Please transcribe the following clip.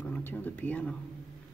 Gonna tune the piano.